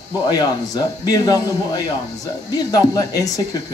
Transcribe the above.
Bu ayağınıza, bir damla bu ayağınıza, bir damla ense köküne.